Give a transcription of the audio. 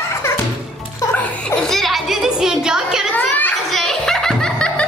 تصير عجوز، تصير جوكر، تصير كل شيء.